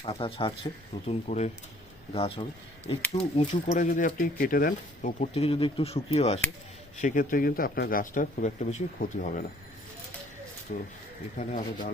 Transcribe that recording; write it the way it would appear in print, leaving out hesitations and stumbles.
পাতা ছাড়ছে, নতুন করে গাছ হবে। একটু উঁচু করে যদি আপনি কেটে দেন, ওপর থেকে যদি একটু শুকিয়েও আসে, সেক্ষেত্রে কিন্তু আপনার গাছটার খুব একটা বেশি ক্ষতি হবে না। তো এখানে আরও ডাল।